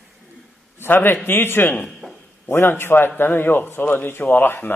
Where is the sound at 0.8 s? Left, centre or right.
Left.